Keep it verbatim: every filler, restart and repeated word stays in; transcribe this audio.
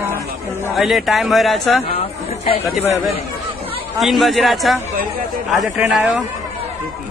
अहिले टाइम भइरहेछ, कति भयो? अब तिन बजिरहेछ। आज ट्रेन आयो।